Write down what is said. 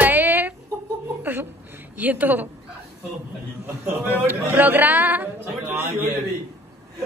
ये तो प्रोग्राम।